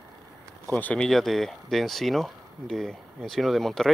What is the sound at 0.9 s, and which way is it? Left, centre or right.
Speech, centre.